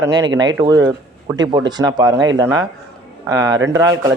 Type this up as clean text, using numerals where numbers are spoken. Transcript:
பாருங்கள், இன்றைக்கி நைட்டு குட்டி போட்டுச்சுன்னா பாருங்கள், இல்லைன்னா 2 நாள் கழிச்சு.